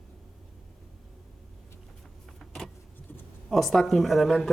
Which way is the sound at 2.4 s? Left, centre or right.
Centre.